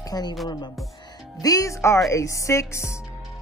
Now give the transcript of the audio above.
Can't even remember. These are a 6.